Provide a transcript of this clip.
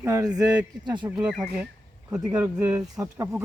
আপনার যে কীটনাশকগুলো থাকে ক্ষতিকারক যে ছটকা পোকা।